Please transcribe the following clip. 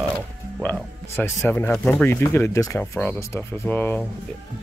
Wow. Size 7.5. Remember, you do get a discount for all this stuff as well.